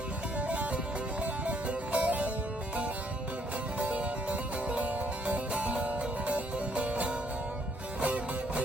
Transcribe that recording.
(no speech)